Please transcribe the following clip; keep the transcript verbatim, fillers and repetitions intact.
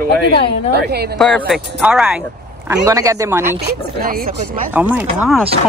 Perfect. All right. I'm gonna get the money. Oh my gosh.